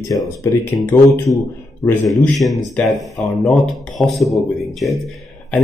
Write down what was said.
Details, but it can go to resolutions that are not possible with inkjet. And